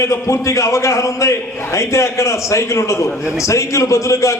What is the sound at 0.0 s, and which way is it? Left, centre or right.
A man's voice, left.